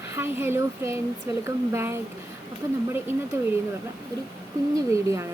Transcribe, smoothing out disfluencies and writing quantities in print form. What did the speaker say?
Hi hello friends, welcome back. അപ്പോൾ നമ്മുടെ ഇന്നത്തെ വീഡിയോ എന്ന് പറഞ്ഞാൽ ഒരു കുഞ്ഞു വീഡിയോ ആണ്.